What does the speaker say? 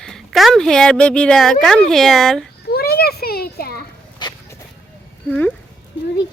Come here বেবিরা, come here. পড়ে গেছে এটা। হুম। যদি।